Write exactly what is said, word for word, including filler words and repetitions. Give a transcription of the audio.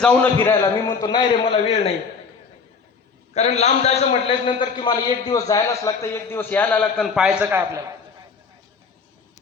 जाऊ ना फिरायला. मी म्हणतो, नाही रे, मला वेळ नाही. कारण लांब जायचं म्हटल्याच नंतर की मला एक दिवस जायलाच लागतं, एक दिवस यायला लागतं आणि पाहायचं काय आपल्याला?